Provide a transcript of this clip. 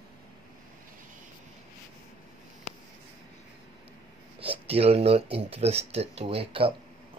Still not interested to wake up.